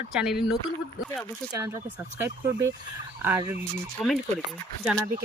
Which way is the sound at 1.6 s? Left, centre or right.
Centre.